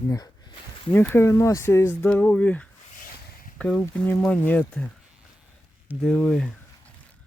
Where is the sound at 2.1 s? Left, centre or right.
Centre.